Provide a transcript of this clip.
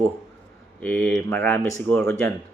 Eh, marami siguro dyan.